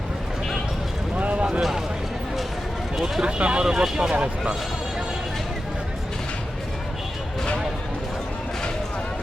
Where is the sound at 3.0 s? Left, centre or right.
Right.